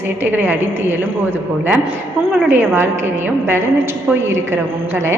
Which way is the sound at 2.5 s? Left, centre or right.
Right.